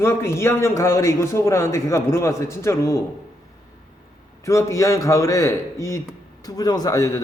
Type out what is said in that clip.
중학교 2학년 가을에 이거 수업을 하는데 걔가 물어봤어요. 진짜로. 중학교 2학년 가을에 이 to부정사, 아니,